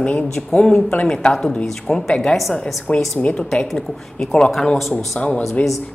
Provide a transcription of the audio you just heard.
De como implementar tudo isso, de como pegar esse conhecimento técnico e colocar numa solução, às vezes.